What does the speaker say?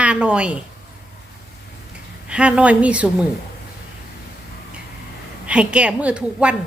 ฮานอย ฮานอยมีซุมื้อ ให้แก้มือทุกวัน